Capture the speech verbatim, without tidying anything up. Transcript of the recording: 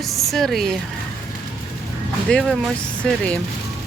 Сири. Дивимось сири.